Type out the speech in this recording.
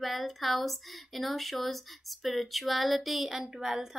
12th house, shows spirituality, and 12th